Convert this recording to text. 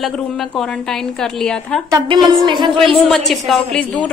अलग रूम में क्वारंटाइन कर लिया था। तब भी मम्मी मेरे साथ मुंह मत चिपकाओ प्लीज, दूर।